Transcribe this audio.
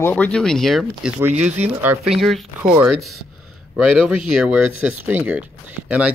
What we're doing here is we're using our fingered chords right over here where it says fingered. And I